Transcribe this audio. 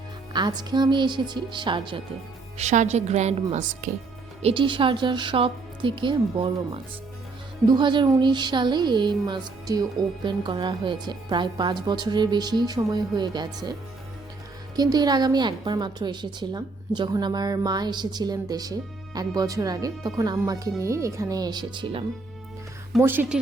আজকে আমি এসেছি শারজাতে, শারজা গ্র্যান্ড মস্কে। এটি শারজার সব থেকে বড় মস্ক। 2019 সালে এই মস্কটি ওপেন করা হয়েছে, প্রায় 5 বছরের বেশি সময় হয়ে গেছে। কিন্তু এর আগে আমি একবার মাত্র এসেছিলাম, যখন আমার মা এসেছিলেন দেশে এক বছর আগে, তখন আম্মাকে নিয়ে এখানে এসেছিলাম। মসজিদটির।